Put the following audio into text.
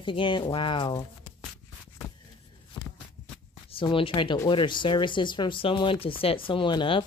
Wow. Someone tried to order services from someone to set someone up.